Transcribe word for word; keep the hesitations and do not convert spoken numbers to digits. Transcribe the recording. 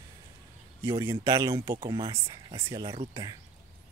Y orientarla un poco más hacia la ruta.